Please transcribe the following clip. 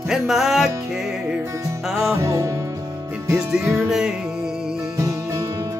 And my cares I hold in His dear name.